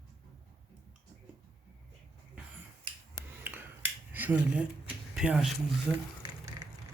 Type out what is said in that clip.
Şöyle pH'ımızı.